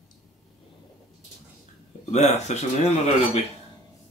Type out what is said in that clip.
Да, совершенно верно, Рыбой.